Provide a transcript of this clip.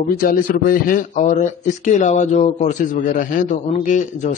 भी 40 रुपए हैं। और इसके अलावा जो कोर्सेज वगैरह हैं तो उनके जो